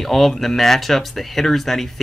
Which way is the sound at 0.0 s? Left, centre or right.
Centre.